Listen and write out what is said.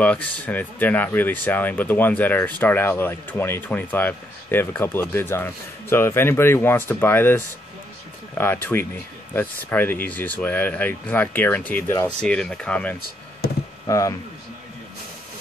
Bucks, and they're not really selling, but the ones that are start out like 20, 25, they have a couple of bids on them. So if anybody wants to buy this, tweet me. That's probably the easiest way. It's not guaranteed that I'll see it in the comments.